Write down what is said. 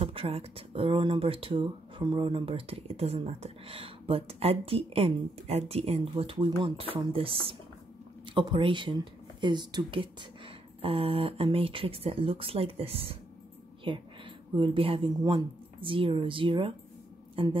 Subtract row number 2 from row number 3, it doesn't matter. But at the end, what we want from this operation is to get a matrix that looks like this. Here we will be having 1 0 0, and then